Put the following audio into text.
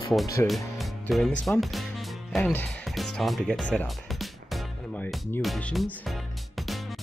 Forward to doing this one, and it's time to get set up. One of my new additions.